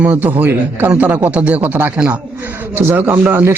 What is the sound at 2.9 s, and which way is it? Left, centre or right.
Speech, right.